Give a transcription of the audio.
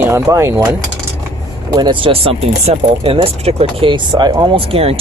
On buying one when it's just something simple. In this particular case, I almost guarantee